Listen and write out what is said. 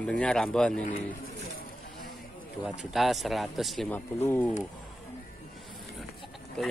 Kambingnya rambon ini 2.150.000. Untuk